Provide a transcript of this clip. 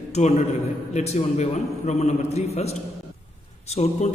200 இருக்குது. Let's see one by one. Roman number 3 first. So